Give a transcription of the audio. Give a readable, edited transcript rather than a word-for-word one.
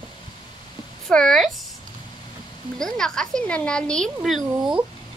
First, blue na kasi nanalo yung blue.